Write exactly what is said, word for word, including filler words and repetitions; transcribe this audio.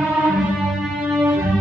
(no speech)